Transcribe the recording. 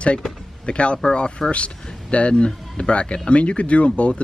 Take the caliper off first, then the bracket. I mean, you could do them both.